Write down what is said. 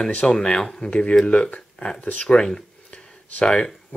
Turn this on now and give you a look at the screen. So